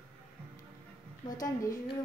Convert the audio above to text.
Bon, attendez, je vais le